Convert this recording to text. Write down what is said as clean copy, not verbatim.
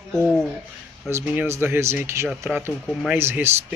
Ou as meninas da resenha que já tratam com mais respeito.